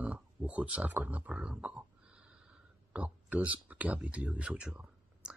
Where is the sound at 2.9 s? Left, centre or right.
Centre.